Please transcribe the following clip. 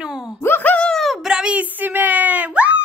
Woohoo! Bravissime!